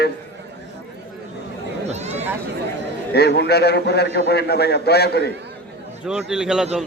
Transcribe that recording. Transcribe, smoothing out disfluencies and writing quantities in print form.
এই হুন্ডাটার উপরে আর কেউ বলেন না ভাইয়া, দয়া করে। জটিল খেলা চলছে।